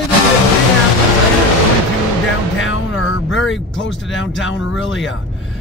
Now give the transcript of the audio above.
Downtown or very close to downtown Orillia.